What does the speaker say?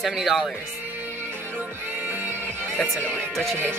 $70. That's annoying. Don't you hate